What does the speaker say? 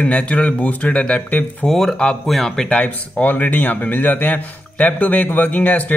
Natural, boosted, adaptive, 4 आपको यहाँ पे टाइप्स ऑलरेडी यहाँ पे मिल जाते हैं। Tap to wake working है।